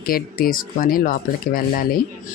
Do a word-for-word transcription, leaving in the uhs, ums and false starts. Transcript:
Ticket తీసుకొని లోపలికి వెళ్ళాలి.